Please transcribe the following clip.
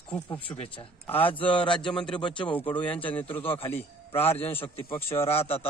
खूप खूप शुभेच्छा. आज राज्यमंत्री बच्चूभाऊ कडू यांच्या नेतृत्वाखाली प्रहार जनशक्ती पक्ष राहता.